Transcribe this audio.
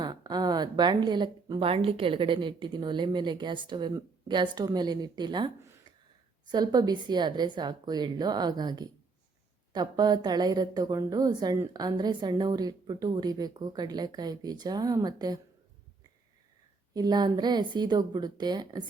ಬಾಣಲಿ ಎಲ್ಲ ಬಾಣಲಿ ಕೆಳಗಡೆ ಇಟ್ಟಿದ್ದೀನಿ, ಒಲೆ ಮೇಲೆ, ಗ್ಯಾಸ್ ಸ್ಟವ್ ಮೇಲೆ ಇಟ್ಟಿಲ್ಲ. ಸ್ವಲ್ಪ ಬಿಸಿ ಆದರೆ ಸಾಕು ಎಳ್ಳು. ಹಾಗಾಗಿ ತಪ್ಪ ತಳ ಇರೋದು ತೊಗೊಂಡು ಸಣ್ಣ ಅಂದರೆ ಸಣ್ಣ ಉರಿ ಇಟ್ಬಿಟ್ಟು ಹುರಿಬೇಕು ಕಡಲೆಕಾಯಿ ಬೀಜ. ಮತ್ತು ಇಲ್ಲ ಅಂದರೆ ಸೀದೋಗ್ಬಿಡುತ್ತೆ.